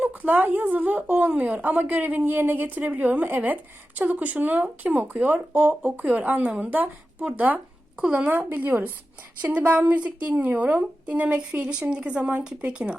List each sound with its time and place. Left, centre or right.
0.0 s a woman's voice: right